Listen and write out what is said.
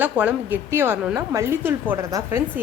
குழம்பு கெட்டியாக வரணும்னா மல்லித்தூள் போடுறதா ஃப்ரெண்ட்ஸ்.